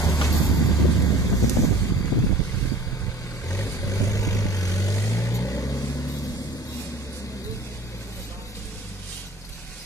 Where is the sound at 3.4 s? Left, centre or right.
Left.